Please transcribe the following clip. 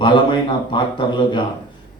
బలమైన పాత్రలుగా.